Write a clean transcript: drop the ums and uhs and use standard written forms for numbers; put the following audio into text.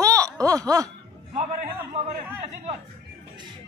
हो हो।